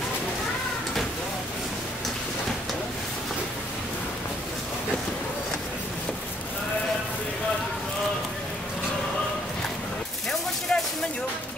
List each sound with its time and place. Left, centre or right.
10.7 s music: centre